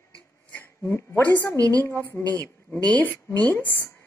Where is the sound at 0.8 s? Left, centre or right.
Left.